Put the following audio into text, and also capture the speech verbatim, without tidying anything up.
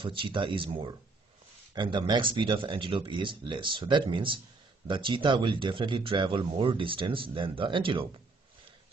A cheetah is more and the max speed of antelope is less. So that means the cheetah will definitely travel more distance than the antelope.